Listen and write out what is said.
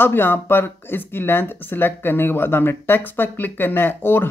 अब यहाँ पर इसकी लेंथ सिलेक्ट करने के बाद हमने टेक्स्ट पर क्लिक करना है और